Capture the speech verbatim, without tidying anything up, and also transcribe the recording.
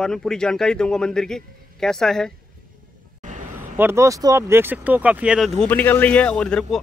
बारे में पूरी जानकारी दूंगा मंदिर की कैसा है। और दोस्तों आप देख सकते हो काफ़ी ज़्यादा धूप निकल रही है और इधर को।